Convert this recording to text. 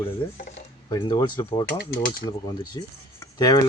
கூடாது. இப்போ இந்த ஹோல்ஸில் போட்டோம், இந்த ஹோல்ஸ் இந்த பக்கம் வந்துருச்சு. தேவையில்லாத.